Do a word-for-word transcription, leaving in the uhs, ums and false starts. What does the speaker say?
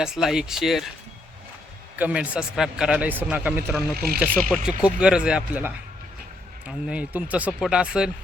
Like, share, comment, subscribe करायला विसरू नका मित्रांनो. तुमच्या सपोर्टची खूप गरज आहे आपल्याला आणि तुमचा सपोर्ट असेल.